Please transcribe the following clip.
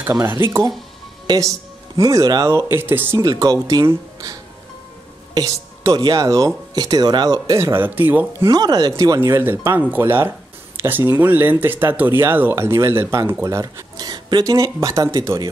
Cámaras Ricoh es muy dorado, este single coating es toreado, este dorado es radioactivo, no radioactivo al nivel del Pancolar, casi ningún lente está toreado al nivel del Pancolar, pero tiene bastante torio.